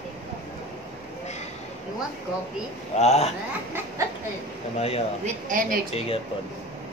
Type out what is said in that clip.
You want coffee? Ah! Kamaya. With energy. Sige po.